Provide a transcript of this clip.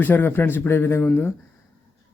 చూశారుగా ఫ్రెండ్స్, ఇప్పుడు ఏ విధంగా ఉందో.